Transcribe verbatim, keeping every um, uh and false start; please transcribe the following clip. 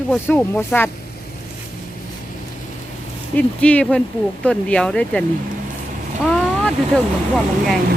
บ่ซูมบ่สัตว์ ลิ้นจี่เพิ่นปลูกต้นเดียวได้อจ้ะนี่ อ๋ออยู่เทิงมันพวงมันไง